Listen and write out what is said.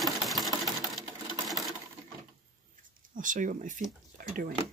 I'll show you what my feet are doing.